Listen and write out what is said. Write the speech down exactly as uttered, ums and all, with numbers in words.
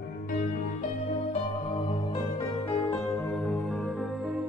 (no speech)